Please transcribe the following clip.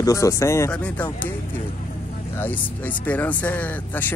Deu sua senha? Pra mim tá ok, que a esperança tá chegando.